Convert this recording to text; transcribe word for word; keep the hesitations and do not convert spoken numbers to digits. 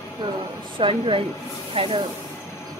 个旋转台的。